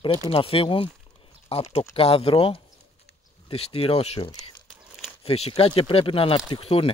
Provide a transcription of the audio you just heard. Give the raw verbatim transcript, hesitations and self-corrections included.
Πρέπει να φύγουν από το κάδρο της στειρώσεως. Φυσικά και πρέπει να αναπτυχθούν.